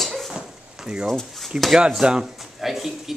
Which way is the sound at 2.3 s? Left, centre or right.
Centre.